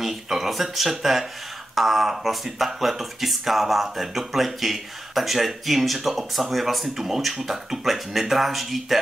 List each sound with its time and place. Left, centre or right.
0.0 s speech: centre